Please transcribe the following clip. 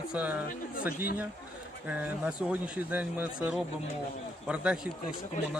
Це садіння. На сьогоднішній день ми це робимо в Радехівському.